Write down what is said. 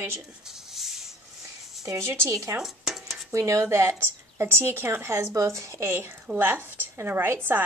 There's your T account. We know that a T account has both a left and a right side.